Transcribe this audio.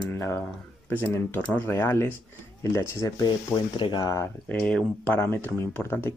Pues en entornos reales, el DHCP puede entregar un parámetro muy importante.